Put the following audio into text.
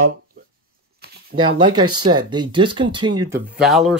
Now, like I said, they discontinued the Valor